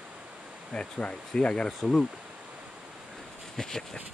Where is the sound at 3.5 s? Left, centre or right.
Centre.